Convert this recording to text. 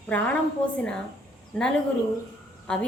ప్రాణం పోసిన నలుగురు.